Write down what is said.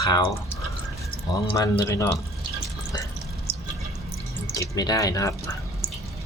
ขาว ของมันเลยพี่น้อง เก็บไม่ได้นะครับ